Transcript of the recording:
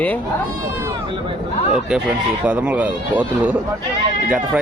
Okay friends, ఇవి కొదమలు కాదు, కోతులు. ఈ జత.